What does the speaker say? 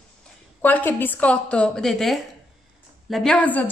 Qualche biscotto, vedete? L'abbiamo assaggiato.